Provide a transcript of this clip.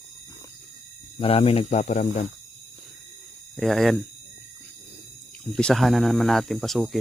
Marami nagpaparamdam. Kaya ayan, umpisahan na naman natin pasukin.